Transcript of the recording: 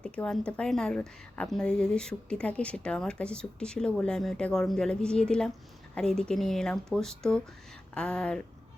থেকেও আনতে পারেন। আর আপনাদের যদি শুকটি থাকে সেটাও, আমার কাছে শুকটি ছিল বলে আমি ওটা গরম জলে ভিজিয়ে দিলাম। আর এদিকে নিয়ে নিলাম পোস্ত আর।